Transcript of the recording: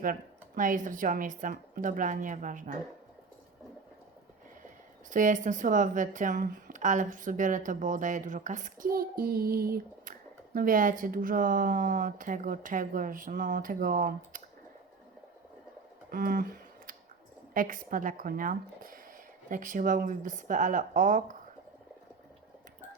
No i straciłam miejsce. Dobra, nieważne. To ja jestem słaba w tym, ale po prostu biorę to, bo daje dużo kaski i no wiecie, dużo tego czegoś, no tego expa dla konia. Tak się chyba mówi w wyspę, ale ok.